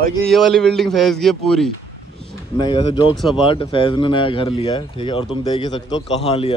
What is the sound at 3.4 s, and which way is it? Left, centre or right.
Speech, centre.